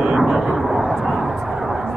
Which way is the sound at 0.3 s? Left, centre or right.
Right.